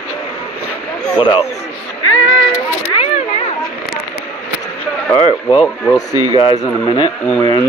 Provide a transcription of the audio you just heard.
What else? I don't know. All right, well, we'll see you guys in a minute when we're in.